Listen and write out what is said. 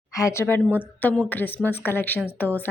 హైదరాబాద్ మొత్తము క్రిస్మస్ కలెక్షన్స్తో.